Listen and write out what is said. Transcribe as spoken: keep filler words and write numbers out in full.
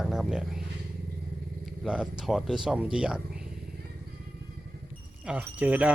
นะครับเนี่ย เวลาถอดหรือซ่อมมันจะยาก อ่ะเจอด้าม